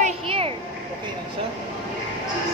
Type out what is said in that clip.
Right here. Okay lang siya.